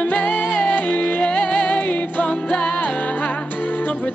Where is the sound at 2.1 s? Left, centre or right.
Left.